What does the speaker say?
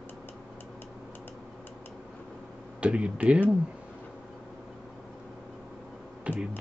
3D. 3D.